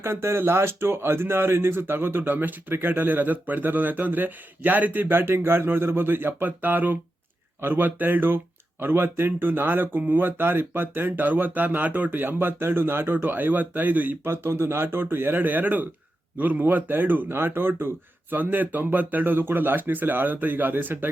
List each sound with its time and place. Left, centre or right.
0.0 s speech: right
14.3 s speech: right